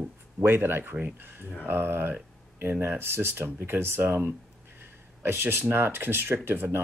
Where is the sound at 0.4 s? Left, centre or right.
Right.